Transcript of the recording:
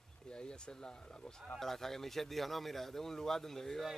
Y ahí hacer la cosa. Pero hasta que Michelle dijo, no, mira, yo tengo un lugar donde vivan.